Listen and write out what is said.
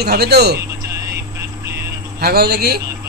খাবে তো? হ্যাঁ, করো দেখি।